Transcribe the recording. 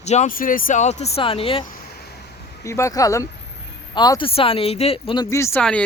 Cam süresi 6 saniye. Bir bakalım. 6 saniyeydi. Bunu 1 saniye.